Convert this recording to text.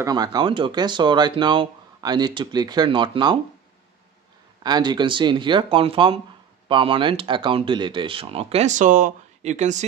Account. Okay, so right now I need to click here not now, and you can see in here confirm permanent account deletion. Okay, so you can see.